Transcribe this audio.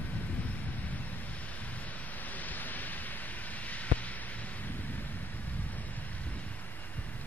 (no speech)